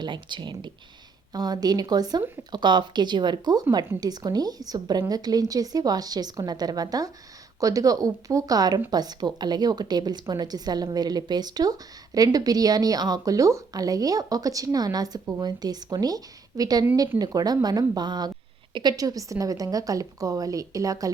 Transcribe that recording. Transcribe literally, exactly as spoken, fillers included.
Like చేయండి. దీనికోసం ఒక హాఫ్ కేజీ వరకు మటన్ తీసుకుని శుభ్రంగా క్లీన్ చేసి వాష్ చేసుకున్న తర్వాత కొద్దిగా ఉప్పు, కారం, పసుపు, అలాగే ఒక టేబుల్ స్పూన్ వచ్చేసి అల్లం వెల్లుల్లి పేస్టు, రెండు బిర్యానీ ఆకులు, అలాగే ఒక చిన్న అనాస పువ్వుని తీసుకుని వీటన్నిటిని కూడా మనం బాగా ఇక్కడ చూపిస్తున్న విధంగా కలుపుకోవాలి. ఇలా కలుపు.